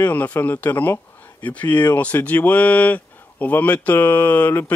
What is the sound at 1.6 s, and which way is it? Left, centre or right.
Speech, left.